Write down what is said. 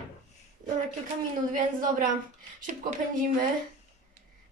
Dobra, kilka minut, więc dobra, szybko pędzimy.